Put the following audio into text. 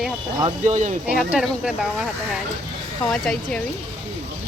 এই হাতটা হাত দেওয়া যাবে। এই হাতটা এরকম করে দাও আমার হাতে। হ্যাঁ, ক্ষমা চাইছি আমি।